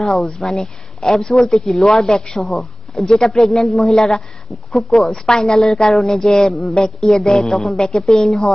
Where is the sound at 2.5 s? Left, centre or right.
Centre.